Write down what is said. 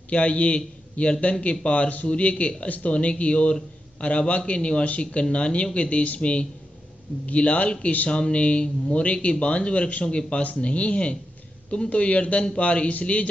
क्या ये यरदन के पार सूर्य के अस्त होने की ओर अराबा के निवासी कनानियों के देश में गिलाल के सामने मोरे के बांज वृक्षों के पास नहीं है? तुम तो यरदन पार इसलिए।